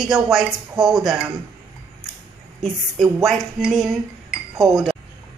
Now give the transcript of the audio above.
Gigawhite powder is a whitening powder.